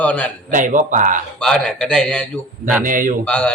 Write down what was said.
ท่านั้น ได้บ่ปลา ปลาน่ะก็ได้แน่อยู่ ได้แน่อยู่ ปลาก็